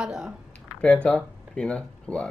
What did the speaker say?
Fanta Pina Colada.